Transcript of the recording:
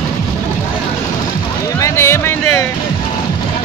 ఏమైంది ఏమైంది?